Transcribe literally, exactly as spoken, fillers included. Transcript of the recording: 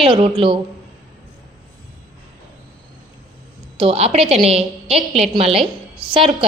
રોટલો. તો આપણે તેને એક પ્લેટમાં લઈ સર્વ.